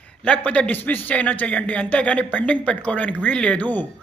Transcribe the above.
లేకపోతే డిస్మిస్ అయినా చేయండి, అంతేగాని పెండింగ్ పెట్టుకోవడానికి వీలు లేదు.